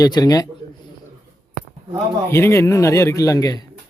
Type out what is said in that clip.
வச்சிருங்க. இருங்க, இன்னும் நிறைய இருக்குல்ல அங்கே.